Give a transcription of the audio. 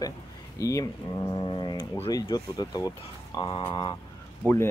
И уже идет вот это вот более